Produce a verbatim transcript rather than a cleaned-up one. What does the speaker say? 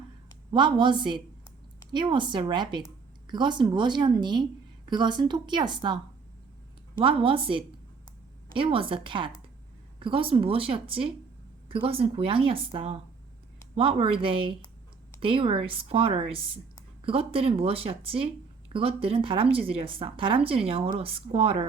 What was it? It was a rabbit. 그것은 무엇이었니? 그것은 토끼였어. What was it? It was a cat. 그것은 무엇이었지? 그것은 고양이였어. What were they? They were squirrels. 그것들은 무엇이었지? 그것들은 다람쥐들이었어. 다람쥐는 영어로 squirrel.